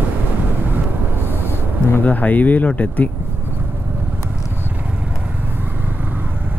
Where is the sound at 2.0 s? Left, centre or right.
Left.